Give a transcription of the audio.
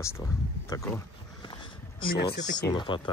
Такого У меня все такие. Слонопота.